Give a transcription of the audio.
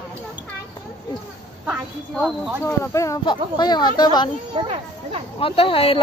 快少少。好唔錯啦，不如我哋揾，我哋係。